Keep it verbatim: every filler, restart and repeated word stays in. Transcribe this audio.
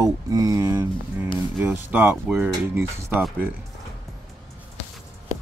In, and it'll stop where it needs to stop at.